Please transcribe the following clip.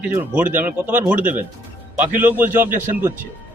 Vote দেবেন, কতবার vote দেবেন? বাকি লোক বলছে অবজেকশন করছে।